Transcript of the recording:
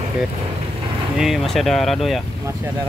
Oke. Ini masih ada Rado ya? Masih ada.